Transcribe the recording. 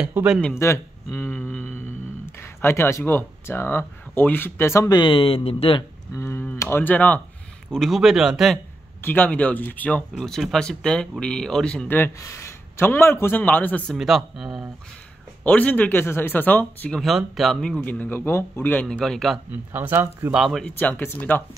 후배님들 화이팅 하시고, 자, 50, 60대 선배님들 언제나 우리 후배들한테 기감이 되어 주십시오. 그리고 7, 80대 우리 어르신들 정말 고생 많으셨습니다. 어르신들께서 있어서 지금 현 대한민국이 있는 거고 우리가 있는 거니까 항상 그 마음을 잊지 않겠습니다.